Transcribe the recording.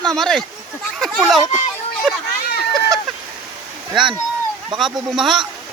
Na, mare. Pull out. Yan. Baka po bumaha.